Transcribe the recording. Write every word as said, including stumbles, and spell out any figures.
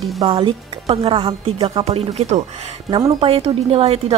Di balik pengerahan tiga kapal induk itu. Namun upaya itu dinilai tidak